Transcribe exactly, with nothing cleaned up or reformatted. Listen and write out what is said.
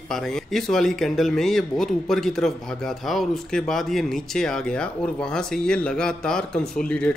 पा रहे हैं। इस वाली कैंडल में ये बहुत ऊपर की तरफ भागा था और उसके बाद ये नीचे आ गया और वहां से ये लगातार कंसोलिडेट।